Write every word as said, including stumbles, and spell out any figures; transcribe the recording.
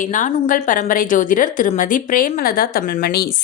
நான் உங்கள் பரம்பரை ஜோதிடர் திருமதி பிரேமலதா தமிழ்மணி.